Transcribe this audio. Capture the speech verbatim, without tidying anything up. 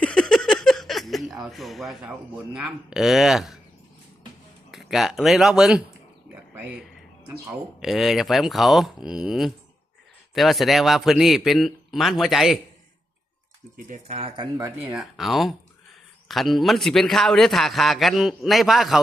ยินเอาโชคว่าสาวอุบลงาม เออ กะเลยลองเบิ่ง อยากไปน้ำเขา เอออยากไปของเขาอืมแต่ว่าแสดงว่าเพิ่นนี่เป็นมารหัวใจ สิได้ฆ่ากันบัดนี้นะ เอาคันมันสิเป็นข่าวเด้อถ้าขากันในพาเขา